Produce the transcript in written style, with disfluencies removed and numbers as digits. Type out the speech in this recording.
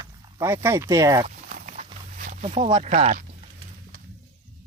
ปลายใกล้แตก เพราะวัดขาด